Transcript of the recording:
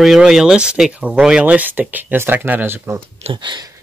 Royalistic, Royalistic. Je strach nerad řeknu.